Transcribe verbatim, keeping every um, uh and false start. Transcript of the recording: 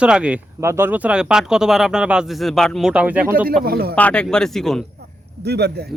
বছর আগে বা দশ বছর আগে পাট কতবার আপনারা বাজ দিচ্ছেন? পাট মোটা হয়েছে, এখন তো দিলে ভালো হয়। পাট একবারে চিকন। দুইবার দেয়।